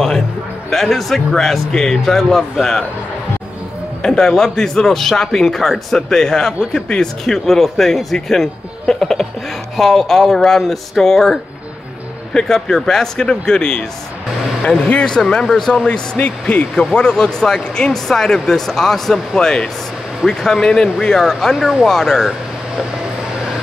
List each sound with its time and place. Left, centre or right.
0.7 s speech: centre
4.0 s a man's voice: centre
12.4 s a man's voice: centre
14.9 s a man's voice: centre
16.2 s speech: left
16.9 s a man's voice: centre